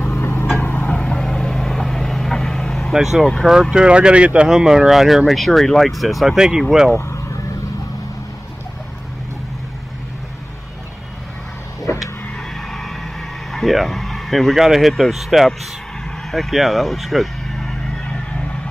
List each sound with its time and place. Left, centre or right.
0.0 s a sound: left
0.9 s vehicle: centre
2.9 s speech: centre
4.5 s speech: centre
6.3 s speech: centre
13.5 s speech: centre
16.3 s vehicle: centre